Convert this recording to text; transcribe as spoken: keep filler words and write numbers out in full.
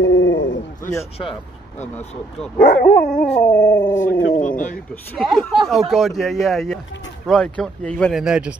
Yeah. This chap, and I thought, God, think of the neighbours. Oh God, yeah, yeah, yeah. Right, come on. Yeah, you went in there just.